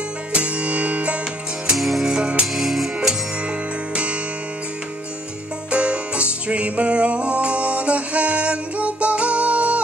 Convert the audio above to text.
A streamer on a handlebar.